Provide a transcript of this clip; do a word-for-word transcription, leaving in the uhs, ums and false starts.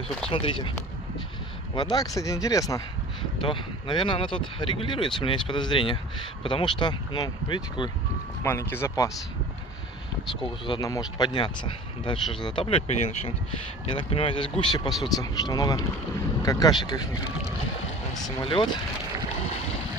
Вы посмотрите. Вода, кстати, интересно. То, наверное, она тут регулируется, у меня есть подозрение. Потому что, ну, видите, какой маленький запас. Сколько тут одна может подняться. Дальше же затапливать, по идее, начнет. Я так понимаю, здесь гуси пасутся, что много какашек их. Самолет.